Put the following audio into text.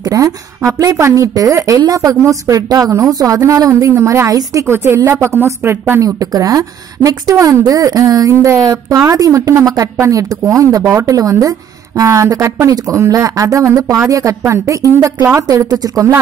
Apply பண்ணிட்டு எல்லா பக்கமும் ஸ்ப்ரெட் ஆகணும். ஸோ அதனால வந்து இந்த மாதிரி ஐஸ்டிக் வச்சு எல்லா பக்கமும் ஸ்ப்ரெட் பண்ணி விட்டுக்கிறேன். நெக்ஸ்ட் வந்து இந்த பாதி மட்டும் நம்ம கட் பண்ணி எடுத்துக்குவோம். இந்த பாட்டில வந்து அந்த கட் பண்ணி வச்சுக்கோம்ல, அதை வந்து பாதியாக கட் பண்ணிட்டு இந்த கிளாத் எடுத்து வச்சிருக்கோம்ல,